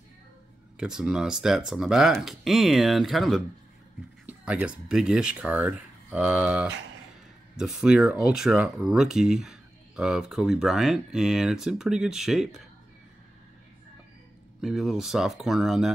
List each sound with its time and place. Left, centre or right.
0.7 s speech: centre
14.6 s speech: centre